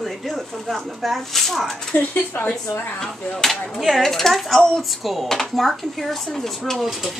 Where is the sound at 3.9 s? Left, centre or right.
Centre.